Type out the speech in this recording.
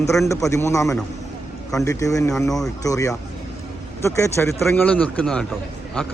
12 13-ആമനോ കണ്ടിറ്റീവ് nano Victoria, ഇതൊക്കെ ചരിത്രങ്ങൾ നിൽക്കുന്നതാണ് കേട്ടോ. ആ.